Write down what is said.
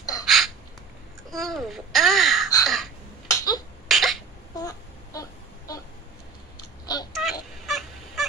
Ooh, ah.